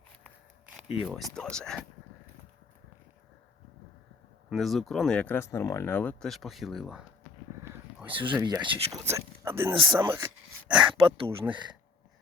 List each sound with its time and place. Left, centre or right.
0.7 s speech: centre
4.4 s speech: centre; by 11.3 s right